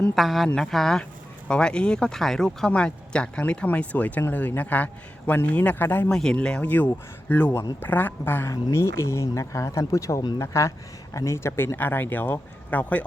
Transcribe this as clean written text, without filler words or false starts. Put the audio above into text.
นตาลนะคะบอกว่าเอ๊ะก็ถ่ายรูปเข้ามาจากทางนี้ทำไมสวยจังเลยนะคะ วันนี้นะคะได้มาเห็นแล้วอยู่หลวงพระบางนี่เองนะคะ ท่านผู้ชมนะคะ อันนี้จะเป็นอะไรเดี๋ยวเราค่อย